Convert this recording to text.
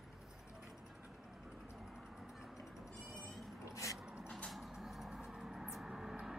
(no speech)